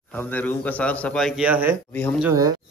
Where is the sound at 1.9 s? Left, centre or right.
Centre.